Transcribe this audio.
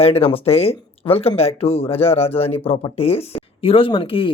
అండి, నమస్తే. Welcome back to Raza Rajadhani properties. ఈరోజు మనకి